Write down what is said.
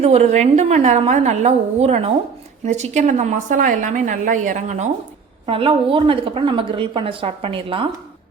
இது ஒரு 2 மணி நேரமாவது நல்லா ஊறணும். இந்த சிக்கனில் இந்த மசாலா எல்லாமே நல்லா இறங்கணும். நல்லா ஊறினதுக்கப்புறம் நம்ம கிரில் பண்ண ஸ்டார்ட் பண்ணிடலாம்.